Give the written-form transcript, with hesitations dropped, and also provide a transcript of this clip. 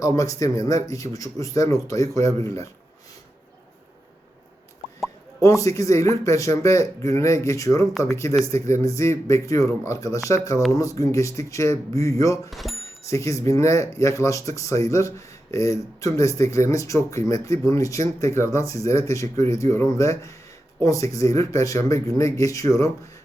Almak istemeyenler 2.5 üstte noktayı koyabilirler. 18 Eylül Perşembe gününe geçiyorum. Tabii ki desteklerinizi bekliyorum arkadaşlar. Kanalımız gün geçtikçe büyüyor. 8000'e yaklaştık sayılır. Tüm destekleriniz çok kıymetli. Bunun için tekrardan sizlere teşekkür ediyorum ve 18 Eylül Perşembe gününe geçiyorum.